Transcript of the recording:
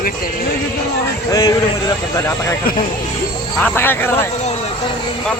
Video मध्ये दाखवत झाले. आता काय करणार? आता काय करणार?